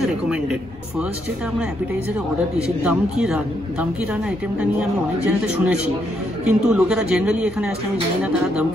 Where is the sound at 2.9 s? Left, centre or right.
Centre.